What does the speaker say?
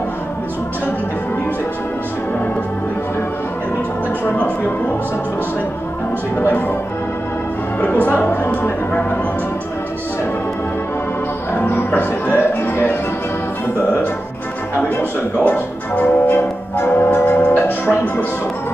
With some totally different music, so if you want to stick around with us, please do. In the meantime, thanks very much for your calls, thanks for listening, and we'll see you later on. But of course, that all came to an end around about 1927. And we press it there and we get the bird. And we've also got a train whistle.